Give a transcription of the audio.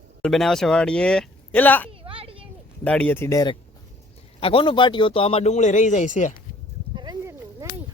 બનાવે છે વાડીએ, એલા દાડીએથી ડાયરેક્ટ. આ કોનું પાર્ટી હતું? આમાં ડુંગળી રહી જાય છે.